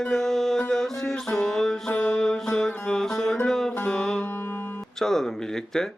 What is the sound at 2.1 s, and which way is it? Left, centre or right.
Music, centre.